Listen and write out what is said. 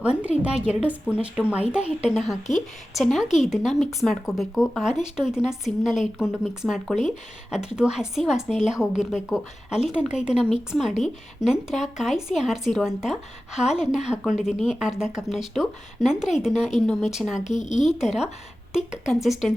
1ರಿಂದ 2 ಸ್ಪೂನಷ್ಟು ಮೈದಾ ಹಿಟ್ಟನ್ನು ಹಾಕಿ ಚೆನ್ನಾಗಿ ಇದನ್ನು ಮಿಕ್ಸ್ ಮಾಡ್ಕೋಬೇಕು. ಆದಷ್ಟು ಇದನ್ನು ಸಿಮ್ನಲ್ಲೇ ಇಟ್ಕೊಂಡು ಮಿಕ್ಸ್ ಮಾಡ್ಕೊಳ್ಳಿ. ಅದ್ರದ್ದು ಹಸಿ ವಾಸನೆ ಎಲ್ಲ ಹೋಗಿರಬೇಕು. ಅಲ್ಲಿ ತನಕ ಇದನ್ನು ಮಿಕ್ಸ್ ಮಾಡಿ ನಂತರ ಕಾಯಿಸಿ ಆರಿಸಿರುವಂಥ ಹಾಲನ್ನು ಹಾಕ್ಕೊಂಡಿದ್ದೀನಿ ಅರ್ಧ ಕಪ್ನಷ್ಟು. ನಂತರ ಇದನ್ನು ಇನ್ನೊಮ್ಮೆ ಚೆನ್ನಾಗಿ ಈ ಥರ ತಿಕ್ ಕನ್ಸಿಸ್ಟೆನ್ಸಿ.